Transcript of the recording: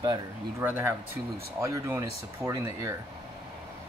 Better. You'd rather have it too loose. All you're doing is supporting the ear.